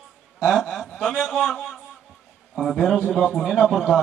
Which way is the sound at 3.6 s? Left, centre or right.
Centre.